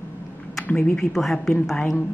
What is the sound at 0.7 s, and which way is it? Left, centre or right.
Speech, left.